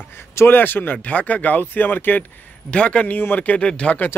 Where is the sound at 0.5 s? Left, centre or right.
Left.